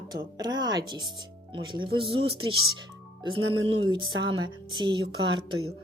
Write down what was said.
Радість, можливо, зустріч знаменують саме цією картою.